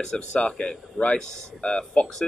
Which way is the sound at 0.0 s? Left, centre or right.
Centre.